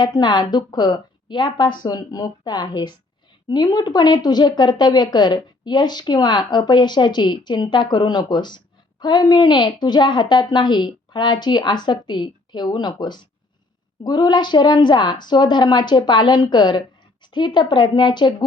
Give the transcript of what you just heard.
यातना, दुःख यापासून मुक्त आहेस. निमूटपणे तुझे कर्तव्य कर. यश किंवा अपयशाची चिंता करू नकोस. फळ मिळणे तुझ्या हातात नाही. फळाची आसक्ती ठेवू नकोस. गुरुला शरण जा. स्वधर्माचे पालन कर. स्थितप्रज्ञाचे.